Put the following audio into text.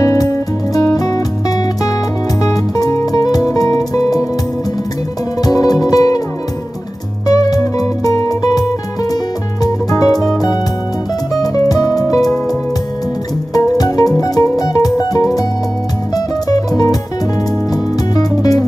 (no speech)